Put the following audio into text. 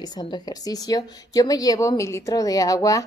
Realizando ejercicio. Yo me llevo mi litro de agua.